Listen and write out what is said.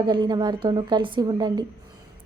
కలిగిన వారితోనూ కలిసి ఉండండి.